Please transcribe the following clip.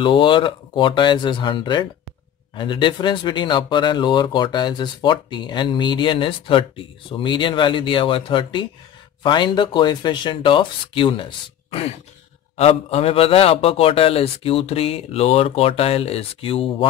Lower quartiles is 100 and the difference between upper and lower quartiles is 40 and median is 30. So median value दिया हुआ है 30. Find the coefficient of skewness. अब हमें पता है upper quartile is Q3, lower quartile is Q1.